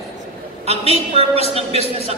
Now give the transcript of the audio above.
Ang main purpose ng business.